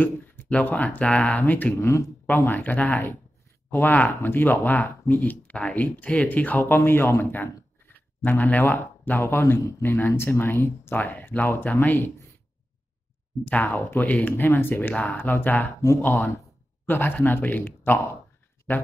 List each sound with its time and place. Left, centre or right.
0.5 s speech: left
13.5 s speech: left